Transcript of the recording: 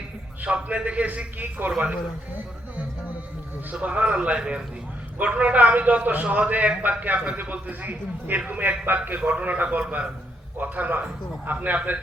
স্বপ্নে দেখেছি কি কোরবানি করতে। সুবহানাল্লাহ বিহামদি। ঘটনাটা আমি যত সহজে এক বাক্যে আপনাকে বলতেছি, এরকম এক বাক্যে ঘটনাটা বলবার কথা নয়। আপনি আপনার।